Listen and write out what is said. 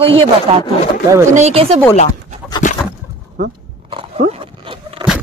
ये बता तू, तूने ये कैसे बोला? हाँ? हाँ?